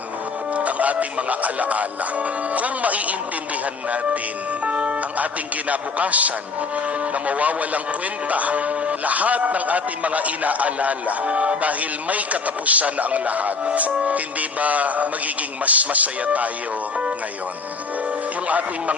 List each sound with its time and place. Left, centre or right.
0.5 s a man's voice: right
4.6 s a man's voice: right
18.4 s a man's voice: right